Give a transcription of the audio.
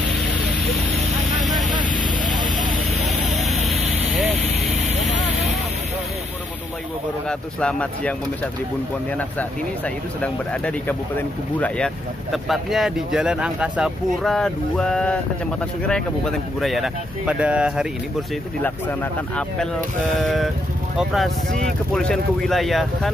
Warahmatullahi wabarakatuh. Selamat siang pemirsa Tribun Pontianak. Saat ini saya itu sedang berada di Kabupaten Kubu Raya, tepatnya di Jalan Angkasa Pura 2, Kecamatan Sungai Raya, Kabupaten Kubu Raya. Nah, pada hari ini baru saja itu dilaksanakan apel ke operasi kepolisian kewilayahan.